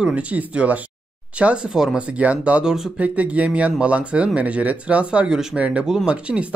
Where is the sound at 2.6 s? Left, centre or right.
Centre.